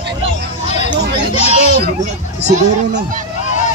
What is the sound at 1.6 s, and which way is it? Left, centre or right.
A child's voice, right.